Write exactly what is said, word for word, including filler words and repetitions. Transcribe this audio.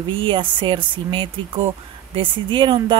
Debía ser simétrico, decidieron dar.